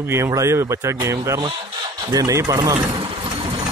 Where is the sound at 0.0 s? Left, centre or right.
Right.